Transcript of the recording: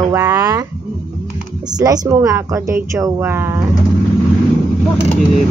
Jowa. Slice mo nga ako, de Jowa. Bakit?